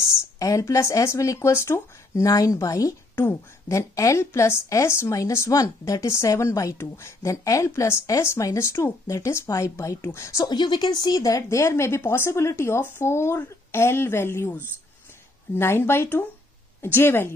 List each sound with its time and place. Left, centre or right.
0.4 s speech: left
10.4 s speech: left
11.4 s speech: left